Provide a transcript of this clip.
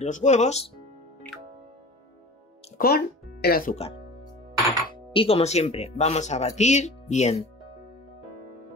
Los huevos con el azúcar. Y como siempre, vamos a batir bien.